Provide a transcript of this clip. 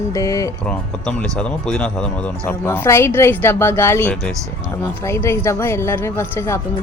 அப்புறம் கொத்தமல்லி சாதமும் புதினா சாதமும் அது ஒன்று சாப்பிட்டோம். ஃப்ரைட் ரைஸ் டப்பா காலி. Fried rice. ஆமாம், ஃப்ரைட் ரைஸ் டப்பா எல்லாருமே ஃபஸ்ட்டு சாப்பிட்டு.